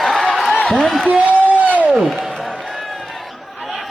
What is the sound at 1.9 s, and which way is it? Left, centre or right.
Speech, centre.